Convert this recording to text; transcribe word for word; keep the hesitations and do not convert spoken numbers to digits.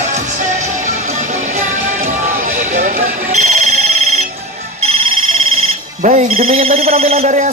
Baik, demikian tadi penampilan dari